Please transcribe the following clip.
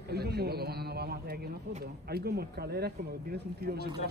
Hay como, ¿Cómo no nos vamos a hacer aquí una foto? Hay como escaleras, como que tiene sentido que se.